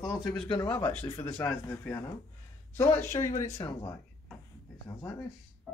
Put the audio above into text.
Thought it was going to have, actually, for the size of the piano. So let's show you what it sounds like. It sounds like this.